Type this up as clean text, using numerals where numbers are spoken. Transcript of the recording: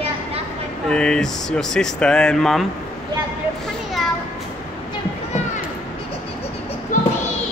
Is your sister and mum. Yeah, they're coming out. They're coming out.